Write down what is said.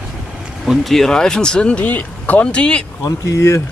Und die Reifen sind die Conti. Conti.